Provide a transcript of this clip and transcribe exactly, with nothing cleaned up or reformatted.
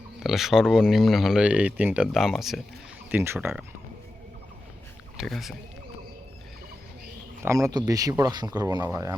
তাহলে সর্বনিম্ন হলে এই তিনটার দাম আছে তিনশো টাকা, ঠিক আছে? তো আমরা তো বেশি প্রোডাকশন করবো না ভাই।